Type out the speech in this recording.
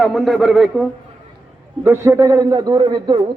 ಮುಂದೆ ಬರಬೇಕು. ದುಶ್ಚಟಗಳಿಂದ ದೂರವಿದ್ದು.